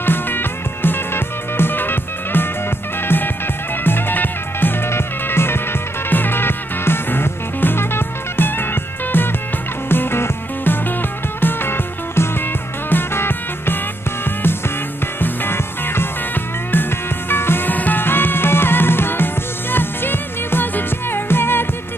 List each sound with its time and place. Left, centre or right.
0.0 s music: left
3.8 s music: left